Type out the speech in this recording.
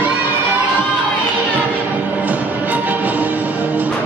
(no speech)